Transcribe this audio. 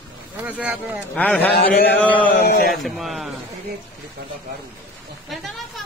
Sehat, Alhamdulillah Om, sehat semua. Ini beli bantal baru. Bantal apa?